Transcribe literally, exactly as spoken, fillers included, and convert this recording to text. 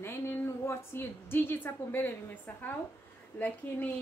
Nine what hiyo digits hapo mbele nimesahau, lakini.